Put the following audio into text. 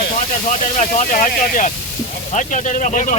76, 76 રૂપિયા, 76, 77, 77 રૂપિયા, 200.